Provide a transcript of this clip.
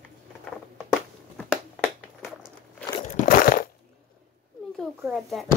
Let me go grab that.